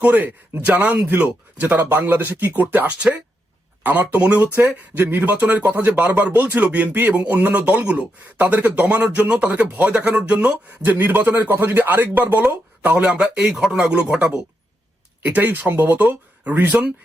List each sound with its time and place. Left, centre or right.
0.0 s speech: right
13.2 s speech: centre